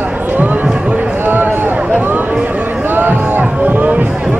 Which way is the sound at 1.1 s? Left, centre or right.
Right.